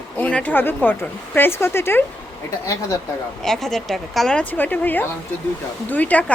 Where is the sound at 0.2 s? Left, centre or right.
Centre.